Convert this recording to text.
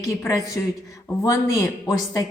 Які працюють, вони ось такі.